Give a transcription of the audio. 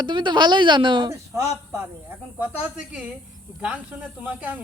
তুমি তো ভালোই জানো। আরে সব পারে। এখন কথা হচ্ছে কি, গান শুনে তোমাকে আমি।